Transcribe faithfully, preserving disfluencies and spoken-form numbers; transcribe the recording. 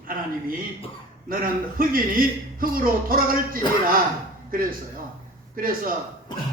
하나님이 너는 흙이니 흙으로 돌아갈지니라 그랬어요. 그래서.